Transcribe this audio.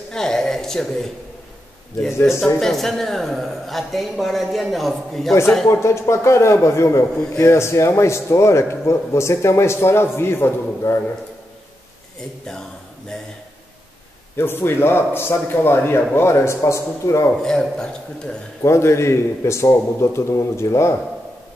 É, deixa eu ver. Dia Eu tô 16 pensando até ir embora dia 9. Que já Pô, isso é importante pra caramba, viu, meu? Porque assim, é uma história que você tem uma história viva do lugar, né? Então, né? Eu fui lá, sabe que a Olaria agora é um espaço cultural. É, o espaço cultural. Quando o pessoal mudou todo mundo de lá,